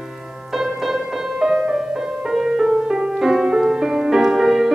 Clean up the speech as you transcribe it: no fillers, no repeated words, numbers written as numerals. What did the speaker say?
(no speech)